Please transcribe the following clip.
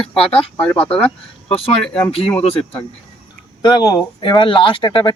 পায়ের পাতাটা সবসময় ভি মতো শেপ থাকবে। তো দেখো এবার লাস্ট একটা।